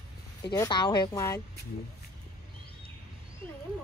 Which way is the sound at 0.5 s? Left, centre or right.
Centre.